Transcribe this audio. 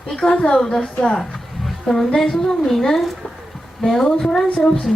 Because of the sun. 그런데 소성리는 매우 소란스럽습니다.